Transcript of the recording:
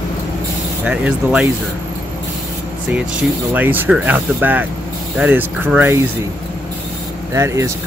That is the laser. See, it's shooting the laser out the back. That is crazy. That is